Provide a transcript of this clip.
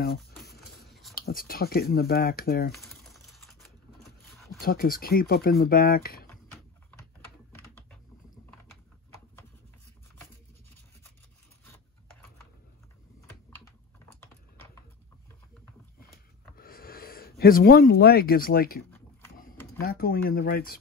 Now, let's tuck it in the back there. We'll tuck his cape up in the back. His one leg is like not going in the right